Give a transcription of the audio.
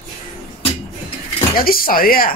有啲水啊！